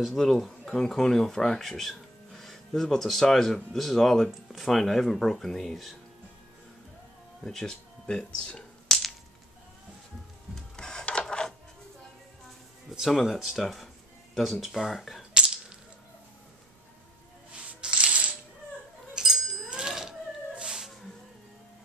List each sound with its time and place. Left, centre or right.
0.0 s speech: centre
7.4 s speech: centre
8.1 s speech: centre
8.8 s whip: centre
10.5 s printer: centre
11.1 s a sound: centre
13.0 s speech: centre
15.3 s whip: centre
17.7 s coin: centre
19.1 s a sound: centre
19.7 s mechanisms: centre